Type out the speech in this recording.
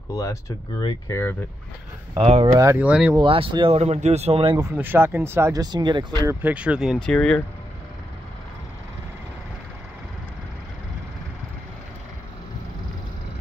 Last took great care of it. Alrighty, Lenny. Well, lastly, what I'm going to do is film an angle from the shotgun side just so you can get a clearer picture of the interior.